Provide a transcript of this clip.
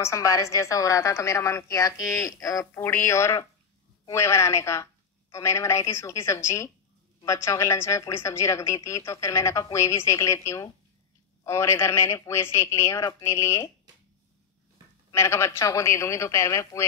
मौसम बारिश जैसा हो रहा था तो मेरा मन किया कि पूड़ी और पुए बनाने का। तो मैंने बनाई थी सूखी सब्जी, बच्चों के लंच में पूरी सब्जी रख दी थी। तो फिर मैंने कहा पुए भी सेक लेती हूँ और इधर मैंने पुए सेक लिए हैं और अपने लिए मैंने कहा बच्चों को दे दूंगी दोपहर में पुए।